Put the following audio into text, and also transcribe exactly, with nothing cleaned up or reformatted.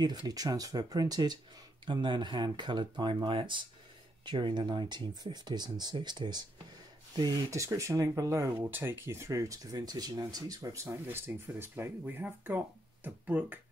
Beautifully transfer printed and then hand coloured by Myatt's during the nineteen fifties and sixties. The description link below will take you through to the Vintage and Antiques website listing for this plate. We have got the Brook